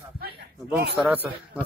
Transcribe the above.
Будем стараться.